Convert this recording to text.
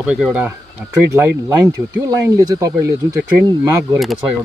तपाईँको एउटा trade line थियो, त्यो लाइनले चाहिँ तपाईँले जुन चाहिँ ट्रेन मार्क गरेको छ एउटा।